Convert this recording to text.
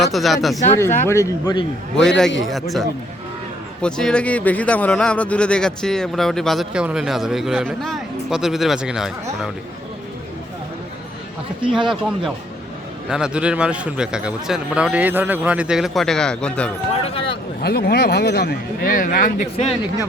তো জাত আছে। বৈরাগী। বৈরাগী, আচ্ছা। 25 এটা কি বেশি দাম হলো না? আমরা দূরে দেখাচ্ছি। মোটামুটি বাজেট কেমন হলে নেওয়া যাবে এগুলো হলে? কতর ভিতরে বেচা কিনা হয় মোটামুটি? আচ্ছা, 3000 কম দাও। না না, দূরের মানুষ শুনবে কাকা, বুঝছেন? মোটামুটি এই ধরনের ঘোড়া নিতে গেলে কয় টাকা গুনতে হবে? ভালো ঘোড়া ভালো দামে। রান দেখছেন এখানে।